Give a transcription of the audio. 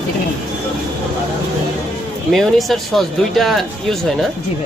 Mayonnaise আর sauce দুইটা use হয় না? জি ভাই।